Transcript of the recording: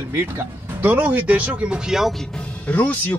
Meet का। दोनों ही देशों के मुखियाओं की रूस।